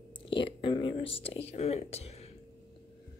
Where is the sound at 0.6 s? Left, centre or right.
Centre.